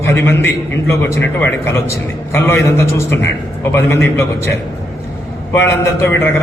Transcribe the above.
10 మంది ఇంట్లోకి వచ్చినట్టు వాడికి కల వచ్చింది. కల్లో ఇదంతా చూస్తున్నాడు. ఓ 10 మంది ఇంట్లోకి వచ్చారు. వాళ్ళందరితో వీడు.